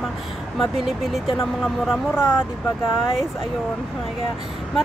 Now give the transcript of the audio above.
Mabili-bili dyan ng mga mura-mura, di ba guys? Ayun. Kaya,